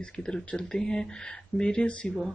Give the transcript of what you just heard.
की तरफ चलते हैं। मेरे सिवा।